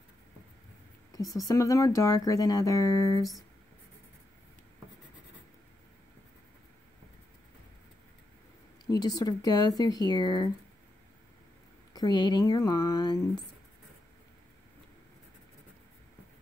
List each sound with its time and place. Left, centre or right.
1.1 s speech: centre
8.8 s speech: centre
11.9 s speech: centre